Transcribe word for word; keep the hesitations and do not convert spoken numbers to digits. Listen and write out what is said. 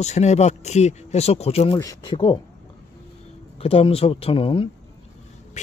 세네 바퀴 해서 고정을 시키고, 그 다음서부터는.